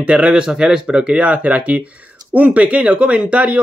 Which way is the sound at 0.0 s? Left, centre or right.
Right.